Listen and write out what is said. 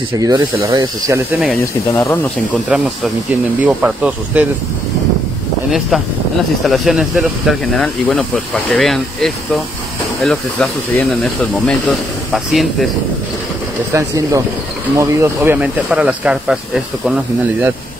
Y seguidores de las redes sociales de Meganews Quintana Roo, nos encontramos transmitiendo en vivo para todos ustedes en las instalaciones del Hospital General. Y bueno, pues para que vean esto es lo que está sucediendo en estos momentos. Pacientes están siendo movidos obviamente para las carpas, esto con la finalidad